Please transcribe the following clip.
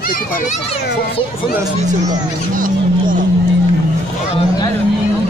Faut me la suivre seulement.